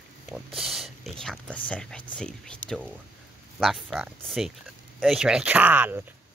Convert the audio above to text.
Und ich habe dasselbe Ziel wie du. Was für ein Ziel? Ich will Karl!